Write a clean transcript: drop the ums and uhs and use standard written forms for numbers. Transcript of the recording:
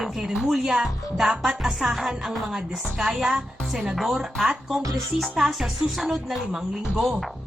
Kay Remulla, dapat asahan ang mga Discaya, senador at kongresista sa susunod na 5 linggo.